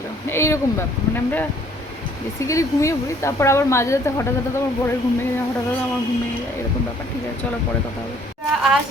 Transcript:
এইরকম ব্যাপার। মানে আমরা বেসিক্যালি ঘুমিয়ে পড়ি, তারপর আবার মাঝরাতে হঠাৎ হঠাৎ আমার বরের ঘুম ভেঙে যায়, হঠাৎ হঠাৎ আমার ঘুম ভেঙে যায়, এরকম ব্যাপার। ঠিক আছে, চলো পরে কথা হবে। আজ।